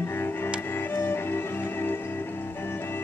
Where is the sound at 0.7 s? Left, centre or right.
Left.